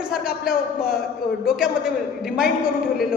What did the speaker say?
सारखं आपल्या डोक्यामध्ये रिमाइंड करून ठेवलेलं.